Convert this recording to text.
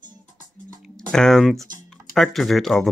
And activate all the